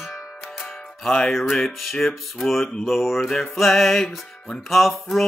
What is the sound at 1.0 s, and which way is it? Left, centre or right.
Music, centre.